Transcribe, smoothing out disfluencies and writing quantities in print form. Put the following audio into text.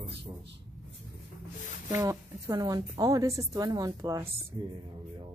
So 21. Oh, this is 21 plus. Yeah.